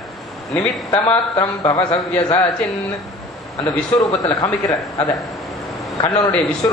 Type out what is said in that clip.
நிமித்த மாத்திரம் பவசவ்யசாச்சின் அந்த விஸ்வரூபத்துல காமிக்கிறார். அத கண்ணனுடைய விஸ்வரூப.